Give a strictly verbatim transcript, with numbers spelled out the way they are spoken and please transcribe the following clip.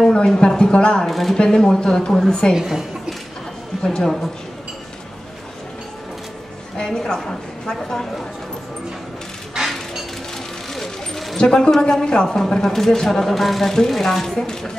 Uno in particolare, ma dipende molto da come mi sento in quel giorno. Eh, microfono, microfono. C'è qualcuno che ha il microfono, per cortesia, c'è una domanda qui, grazie.